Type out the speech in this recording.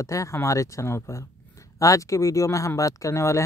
है हमारे चैनल पर। आज के वीडियो में हम बात करने वाले हैं।